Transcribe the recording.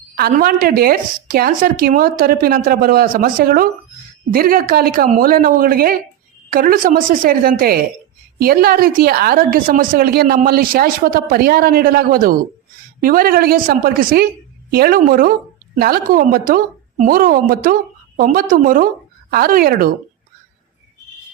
Unwanted hairs, cancer chemotherapy ನಂತರ ಬರುವ ಸಮಸ್ಯೆಗಳು, ದೀರ್ಘಕಾಲಿಕ ಮೂಲೆ ನೋವುಗಳಿಗೆ, ಕರುಳು ಸಮಸ್ಯೆ ಸೇರಿದಂತೆ ಎಲ್ಲ ರೀತಿಯ ಆರೋಗ್ಯ ಸಮಸ್ಯೆಗಳಿಗೆ ನಮ್ಮಲ್ಲಿ ಶಾಶ್ವತ ಪರಿಹಾರ ನೀಡಲಾಗುವುದು. ವಿವರಗಳಿಗೆ ಸಂಪರ್ಕಿಸಿ 7349399362.